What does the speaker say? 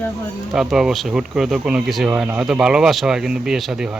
হয় না। তা তো অবশ্যই, হুট করে তো কোনো কিছু হয় না, হয়তো ভালোবাসা হয় কিন্তু বিয়ে শাদী হয়।